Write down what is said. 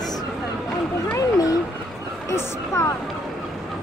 And behind me is Spar.